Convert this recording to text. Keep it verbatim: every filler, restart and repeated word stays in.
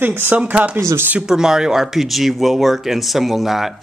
Think some copies of Super Mario R P G will work and some will not.